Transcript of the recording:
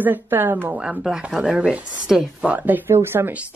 They're thermal and blackout, they're a bit stiff, but they feel so much